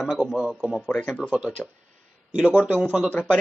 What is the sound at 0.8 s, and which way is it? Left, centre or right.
Speech, left.